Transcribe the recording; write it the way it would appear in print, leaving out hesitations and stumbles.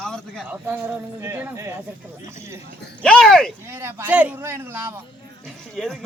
அவத்தாங்கிறவனுங்கிட்டே நாங்க பேசுறது இல்ல. ஏய். சரி, அப்ப 500 ரூபாய் எனக்கு லாபம். எதுக்கு?